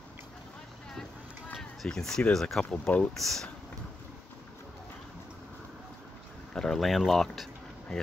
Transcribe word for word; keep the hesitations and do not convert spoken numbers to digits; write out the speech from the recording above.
So you can see there's a couple boats that are landlocked. I guess.